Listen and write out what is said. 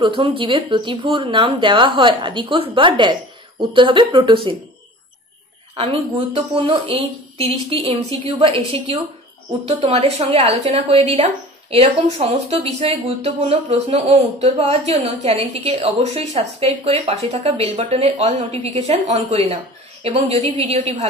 প্রথম জীবের প্রতিভূর নাম দেওয়া হয় আদিকোষ বা ড্যাশ। উত্তর হবে প্রোটোসেল। আমি গুরুত্বপূর্ণ এই 30টি এমসিকিউ বা এসএকিউ উত্তর তোমাদের সঙ্গে আলোচনা করে দিলাম। এরকম সমস্ত বিষয়ে গুরুত্বপূর্ণ প্রশ্ন ও উত্তর পাওয়ার জন্য চ্যানেলটিকে অবশ্যই সাবস্ক্রাইব করে পাশে থাকা বেল বাটনের all notification on করে নাও এবং যদি ভিডিওটি ভালো